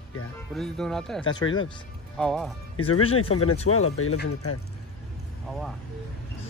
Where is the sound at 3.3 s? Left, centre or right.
Left.